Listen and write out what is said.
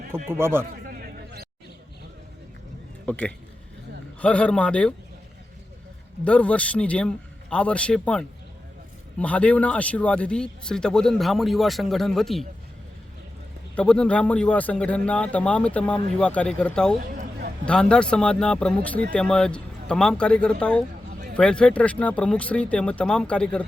ખૂબ ખૂબ આભાર. ઓકે. હર હર મહાદેવ. દર વર્ષની જેમ આ વર્ષે પણ મહાદેવના આશીર્વાદથી શ્રી તપોધન બ્રાહ્મણ યુવા સંગઠન વતી તપોધન બ્રાહ્મણ યુવા સંગઠનના તમામે તમામ યુવા કાર્યકર્તાઓ, ધાંધાર સમાજના પ્રમુખશ્રી તેમજ તમામ કાર્યકર્તાઓ, વેલફેર ટ્રસ્ટના પ્રમુખશ્રી તેમજ તમામ કાર્યકર્તાઓ.